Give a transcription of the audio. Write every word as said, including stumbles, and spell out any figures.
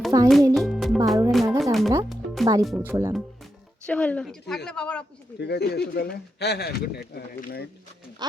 Finally বারোটা নাগাদ আমরা বাড়ি পৌঁছলাম। চলো। ঠিক আছে, এসো তাহলে। হ্যাঁ হ্যাঁ, good night. Good night.